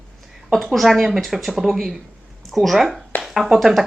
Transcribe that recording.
Odkurzanie, myć Pepcio podłogi, kurze, a potem tak.